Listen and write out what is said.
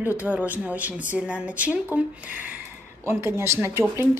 Люблю творожную очень сильно начинку. Он, конечно, тепленький.